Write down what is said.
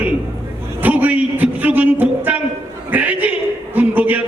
북의 특수군 복장 내지 군복이었다.